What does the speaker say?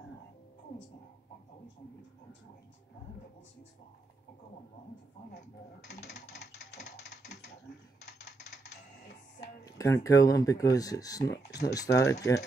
Can't kill them because it's not started yet.